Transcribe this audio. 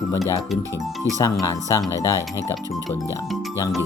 ภูมิปัญญาพื้นถิ่นที่สร้างงานสร้างรายได้ให้กับชุมชนอย่างยั่งยืน